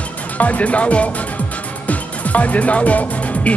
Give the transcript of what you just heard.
Adenauer, Adenauer.